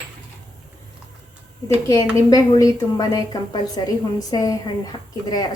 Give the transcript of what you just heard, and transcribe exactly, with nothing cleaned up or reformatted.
ಇದಕ್ಕೆ ನಿಂಬೆ ಹುಳಿ ತುಂಬಾ ಕಂಪಲ್ಸರಿ. ಹುಣಸೆ ಹಣ್ಣು ಹಾಕಿದರೆ.